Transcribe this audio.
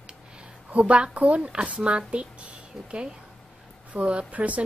Hubakon, asthmatic, okay, for a person